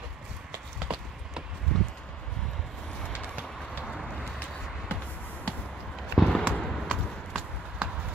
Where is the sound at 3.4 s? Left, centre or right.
Centre.